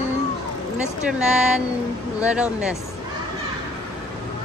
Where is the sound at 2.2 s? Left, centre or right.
Centre.